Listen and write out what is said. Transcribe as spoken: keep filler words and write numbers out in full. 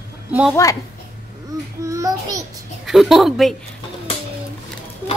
More what? More big. More big.